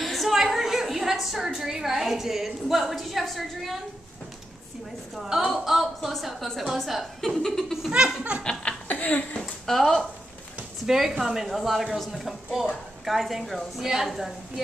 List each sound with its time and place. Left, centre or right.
0.0 s a woman's voice: centre
5.1 s speech: centre
8.8 s a sound: left
9.4 s speech: centre